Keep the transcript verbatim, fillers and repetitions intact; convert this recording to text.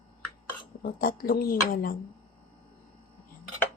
Pero tatlong hiwa lang. Ayan.